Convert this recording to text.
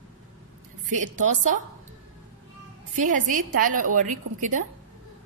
في الطاسة فيها زيت، تعالوا اوريكم كده.